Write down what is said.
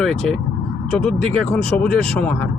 রয়েছে। চতুর্দিকে এখন সবুজের সমাহার।